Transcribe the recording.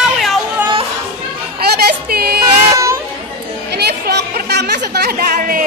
Ya Allah. Halo Besti. Ini vlog pertama setelah dari.